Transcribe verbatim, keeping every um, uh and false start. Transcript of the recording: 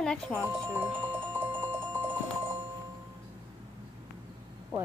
Next monster. What?